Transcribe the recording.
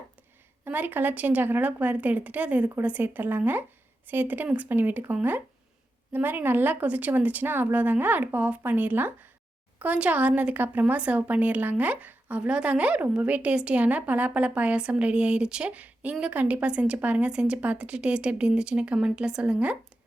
இந்த மாதிரி colour change ஆகிற அளவுக்கு வறுத்து எடுத்துகிட்டு அதை இது கூட சேர்த்துடலாங்க. சேர்த்துட்டு மிக்ஸ் பண்ணி விட்டுக்கோங்க. இந்த மாதிரி நல்லா கொதிச்சு வந்துச்சுன்னா அவ்வளோதாங்க. அடுப்பை ஆஃப் பண்ணிடலாம். கொஞ்சம் ஆறுனதுக்கு அப்புறமா சர்வ் பண்ணிடலாங்க. அவ்வளோதாங்க, ரொம்பவே டேஸ்டியான பலாப்பழ பாயாசம் ரெடி ஆயிடுச்சு. நீங்களும் கண்டிப்பாக செஞ்சு பாருங்கள். செஞ்சு பார்த்துட்டு டேஸ்ட் எப்படி இருந்துச்சுன்னு கமெண்ட்டில் சொல்லுங்கள்.